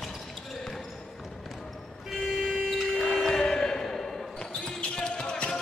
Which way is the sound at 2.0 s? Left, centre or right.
Centre.